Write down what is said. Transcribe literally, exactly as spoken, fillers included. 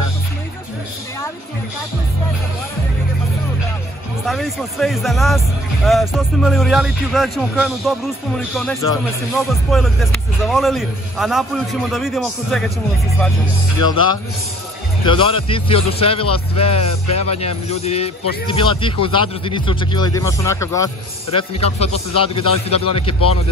Ako smo izašli iz realitija, tako je sve zaboravljeno, idemo samo dalje. Stavili smo sve iza nas, e, što smo imali u realitiju gledat ćemo kao jednu dobru uspomenu i kao nešto što nas je mnogo spojilo, gde smo se zavoleli, a napolju ćemo da vidimo oko čega ćemo da se svađamo. Jel da? Teodora, ti si oduševila sve pevanjem, ljudi, pošto si bila tiha u zadruzi, nisu očekivali da imaš onakav glas. Reci mi kako sad posle zadruge, da li si dobila neke ponude?